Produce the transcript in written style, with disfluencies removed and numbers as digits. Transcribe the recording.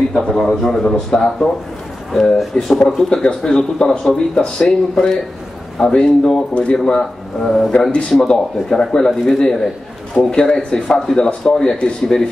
Vita per la ragione dello Stato e soprattutto che ha speso tutta la sua vita sempre avendo, come dire, una grandissima dote, che era quella di vedere con chiarezza i fatti della storia che si verificavano.